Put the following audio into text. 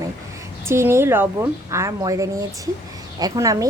চিনি, লবণ আর ময়দা নিয়েছি। এখন আমি